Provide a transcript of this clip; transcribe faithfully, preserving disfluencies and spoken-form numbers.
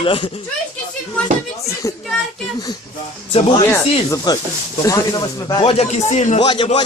Чуєш, кисіль, можна відкрити цукерки? Це був кисіль. Запхай. Бодя Кисіль. Бодя, Бодя.